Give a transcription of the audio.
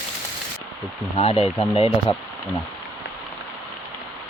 สิหาได้ส่ำใดดอกครับ นั่นน่ะ